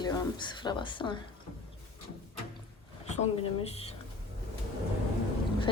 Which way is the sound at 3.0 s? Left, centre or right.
Centre.